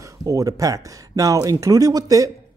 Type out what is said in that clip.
or with a pack. Now, included with it